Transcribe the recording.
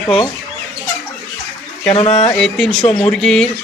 কেননা এই 300 মুরগির।